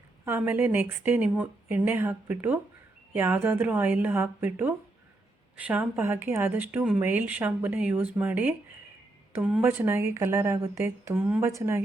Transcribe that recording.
ಆಮೇಲೆ next day ನೀವು ಎಣ್ಣೆ ಹಾಕಿಬಿಟ್ಟು, ಯಾವುದಾದ್ರೂ ಆಯಿಲ್ ಹಾಕಿಬಿಟ್ಟು ಶಾಂಪು ಹಾಕಿ, ಆದಷ್ಟು ಮೈಲ್ಡ್ ಶಾಂಪೂನೇ ಯೂಸ್ ಮಾಡಿ. ತುಂಬ ಚೆನ್ನಾಗಿ ಕಲರ್ ಆಗುತ್ತೆ, ತುಂಬ ಚೆನ್ನಾಗಿ.